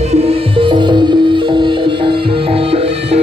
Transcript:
(no speech)